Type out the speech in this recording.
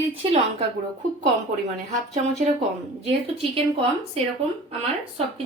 দিচ্ছি লঙ্কা গুঁড়ো, খুব কম পরিমাণে, হাফ চামচেরও কম। যেহেতু চিকেন কম সেরকম আমার সব।